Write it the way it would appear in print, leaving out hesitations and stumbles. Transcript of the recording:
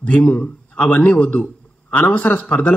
భీము, అవన్నీ వద్దు, అనవసర స్పర్ధల.